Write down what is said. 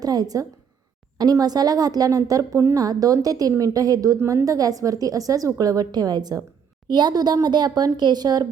राहायचं आणि मसाला घातल्यानंतर पुन्हा 2 ते 3 मिनटं हे दूध मंद गॅसवरती असंच उकळवत ठेवायचं. या दुधामध्ये आपण केशर,